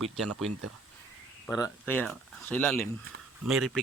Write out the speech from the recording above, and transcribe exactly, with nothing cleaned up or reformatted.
Dyan na pointer. Para kaya sa ilalim may reflect.